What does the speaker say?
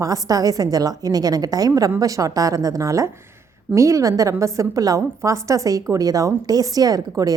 ஃபாஸ்ட்டாகவே செஞ்சிடலாம். இன்றைக்கி எனக்கு டைம் ரொம்ப ஷார்ட்டாக இருந்ததுனால மீல் வந்து ரொம்ப சிம்பிளாகவும் ஃபாஸ்ட்டாக செய்யக்கூடியதாகவும் டேஸ்டியாக இருக்கக்கூடிய.